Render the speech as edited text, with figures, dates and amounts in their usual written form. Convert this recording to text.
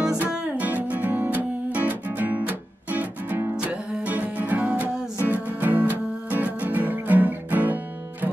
चेहरे।